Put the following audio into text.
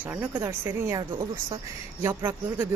Ne kadar serin yerde olursa yaprakları da